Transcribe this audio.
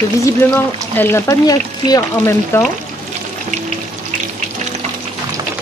Visiblement, elle n'a pas mis à cuire en même temps.